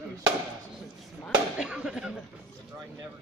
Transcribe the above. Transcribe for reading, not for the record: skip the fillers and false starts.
Smile.